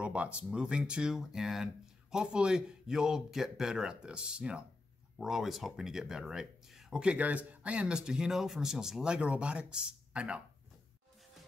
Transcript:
Robot's moving to, and hopefully you'll get better at this. You know, we're always hoping to get better, right? Okay, guys, I am Mr. Hino from Hino's LEGO Robotics. I'm out.